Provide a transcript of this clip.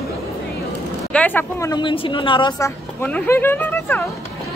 Guys, aku mau nemuin si Nuna Rosa. Mau nemuin Nuna Rosa.